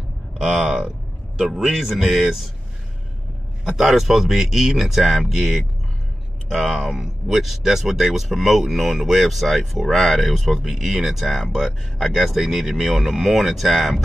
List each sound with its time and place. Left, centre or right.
0.4 s speech: centre
3.7 s speech: centre